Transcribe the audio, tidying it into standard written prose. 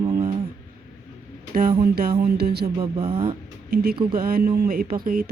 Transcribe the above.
Mga dahon-dahon dun sa baba. Hindi ko gaanong maipakita.